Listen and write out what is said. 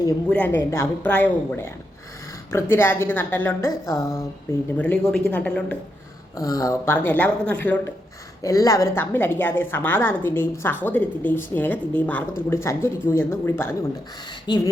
എമ്പുരാന്റെ എന്റെ അഭിപ്രായവും കൂടെയാണ്. പൃഥ്വിരാജിന് നട്ടെല്ലുണ്ട്, പിന്നെ മുരളി ഗോപിക്ക് നട്ടെല്ലുണ്ട്, പറഞ്ഞ എല്ലാവർക്കും നട്ടെല്ലുണ്ട്. എല്ലാവരും തമ്മിലടിക്കാതെ സമാധാനത്തിന്റെയും സഹോദര്യത്തിന്റെയും സ്നേഹത്തിന്റെയും മാർഗത്തിൽ കൂടി സഞ്ചരിക്കൂ എന്ന് കൂടി പറഞ്ഞുകൊണ്ട് ഈ.